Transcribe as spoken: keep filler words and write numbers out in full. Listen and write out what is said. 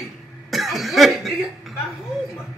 I'm wanted, nigga. By whom?